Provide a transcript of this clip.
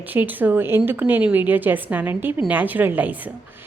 Sheets ఎందుకు నేను video చేస్తున్నానంటే ఇవి న్యాచురల్ డైస్.